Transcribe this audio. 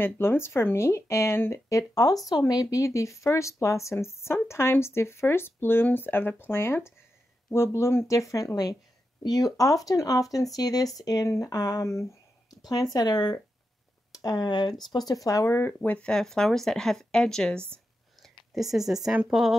It blooms for me, and it also may be the first blossom. Sometimes the first blooms of a plant will bloom differently. You often, often see this in plants that are supposed to flower with flowers that have edges. This is a sample.